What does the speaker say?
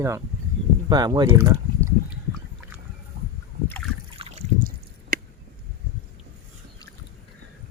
พี่น้อง ป่ามวยดินเนาะ